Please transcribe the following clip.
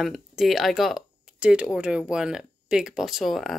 I did order one big bottle.